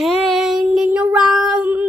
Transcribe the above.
Hanging around.